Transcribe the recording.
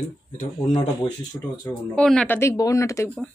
এটা ওড়নাটা বৈশিষ্ট্যটা হচ্ছে ওড়নাটা। ওড়নাটা দেখবো, ওড়নাটা দেখবো।